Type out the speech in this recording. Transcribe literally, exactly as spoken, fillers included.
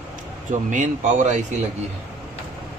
जो main power IC लगी है।